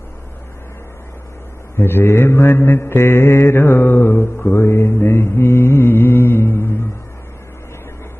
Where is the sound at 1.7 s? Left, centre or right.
Left.